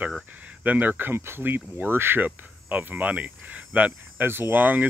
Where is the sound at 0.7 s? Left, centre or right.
Right.